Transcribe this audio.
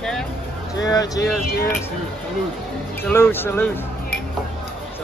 Cheers, cheers, cheers. Salute. Salute, salute.